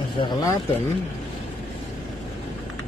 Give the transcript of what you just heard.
Verlaten.